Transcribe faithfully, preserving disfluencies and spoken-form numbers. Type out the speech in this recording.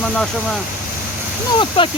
Нашими. Ну, от так.